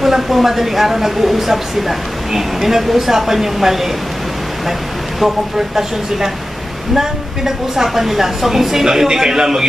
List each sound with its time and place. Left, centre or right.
0.0 s a woman's voice: centre
7.0 s a woman's voice: centre